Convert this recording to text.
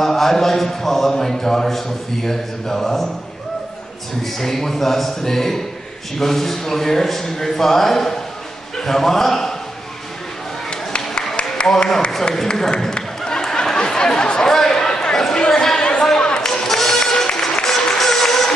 I'd like to call up my daughter, Sophia Isabella, to sing with us today. She goes to school here. She's in grade 5. Come on up. Oh, no, sorry, kindergarten. All right, let's give her a hand, everybody.